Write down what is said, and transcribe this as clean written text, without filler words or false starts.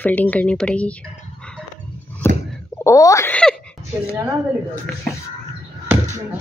Fielding करनी पड़ेगी। ओ।